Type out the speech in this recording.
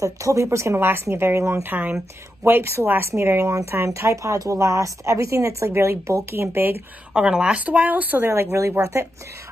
The toilet paper is going to last me a very long time. Wipes will last me a very long time. Tide Pods will last. Everything that's like really bulky and big are going to last a while. So they're like really worth it.